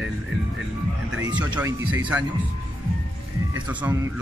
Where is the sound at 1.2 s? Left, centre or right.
Centre.